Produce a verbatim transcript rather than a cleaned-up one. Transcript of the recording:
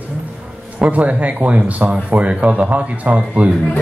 We'll play a Hank Williams song for you called the Honky Tonk Blues.